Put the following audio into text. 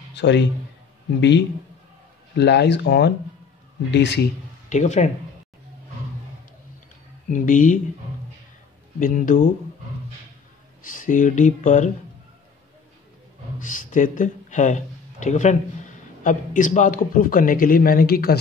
Sorry B lies on DC। ठीक है friend, B बिंदु CD पर स्थित है। ठीक है फ्रेंड, अब इस बात को प्रूफ करने के लिए मैंने की।